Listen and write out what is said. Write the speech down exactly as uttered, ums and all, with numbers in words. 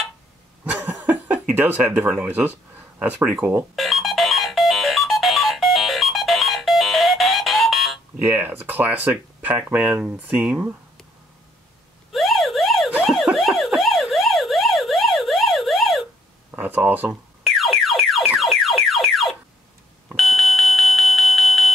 He does have different noises. That's pretty cool. Yeah, it's a classic Pac-Man theme. That's awesome.